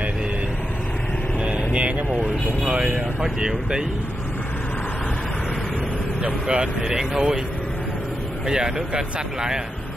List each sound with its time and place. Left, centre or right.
1.4 s vehicle: right
3.2 s speech: centre
6.4 s speech: centre
8.5 s speech: centre